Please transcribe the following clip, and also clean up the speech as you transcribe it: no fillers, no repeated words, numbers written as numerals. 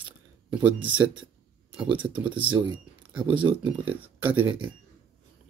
Nou pote 17. Apre 17, nou pote 08. Apre 08, nou pote 81.